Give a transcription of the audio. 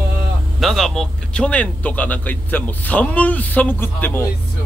なんかもう去年とかなんか言ってたらもう寒い寒くってもう。